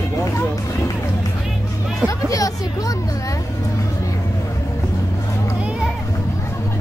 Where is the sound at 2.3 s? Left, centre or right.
Left.